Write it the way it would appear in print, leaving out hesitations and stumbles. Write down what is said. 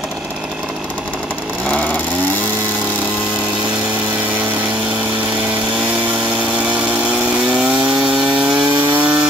(no speech)